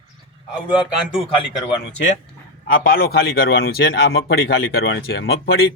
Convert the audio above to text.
આવડું આ કાંધું ખાલી કરવાનું છે, આ પાલો ખાલી કરવાનું છે અને આ મગફળી ખાલી કરવાની છે. મગફળી.